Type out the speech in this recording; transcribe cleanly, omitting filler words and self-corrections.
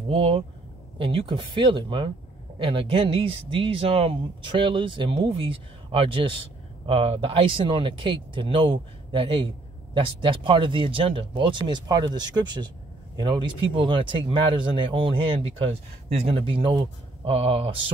War, and you can feel it, man. And again, these trailers and movies are just the icing on the cake to know that, hey, that's part of the agenda. But ultimately, it's part of the scriptures. You know, these people are going to take matters in their own hand because there's going to be no